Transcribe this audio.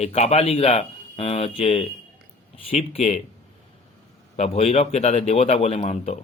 এই কাপালিকরা হচ্ছে শিবকে বা ভৈরবকে তাদের দেবতা বলে মানত।